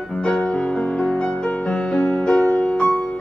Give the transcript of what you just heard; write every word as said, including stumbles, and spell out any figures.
(no speech)